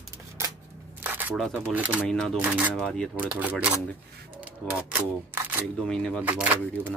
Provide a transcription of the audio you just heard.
थोड़ा सा बोले तो महीना 2 महीने बाद ये थोड़े थोड़े बड़े होंगे, तो आपको 1-2 महीने बाद दोबारा वीडियो बना।